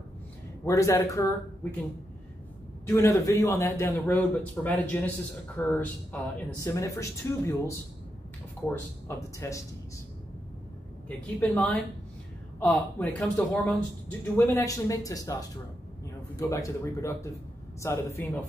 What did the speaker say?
Where does that occur? We can do another video on that down the road, but spermatogenesis occurs in the seminiferous tubules, of course, of the testes. Okay, keep in mind, when it comes to hormones, do women actually make testosterone? You know, if we go back to the reproductive side of the female